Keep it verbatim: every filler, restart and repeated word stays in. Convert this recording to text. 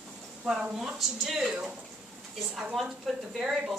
What I want to do is I want to put the variables.